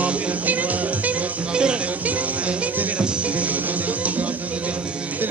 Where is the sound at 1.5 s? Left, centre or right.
Right.